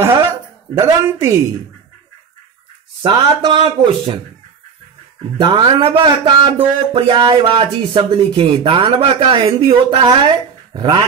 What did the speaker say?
ददंती। सातवां क्वेश्चन, दानव का दो पर्यायवाची शब्द लिखें। दानव का हिंदी होता है।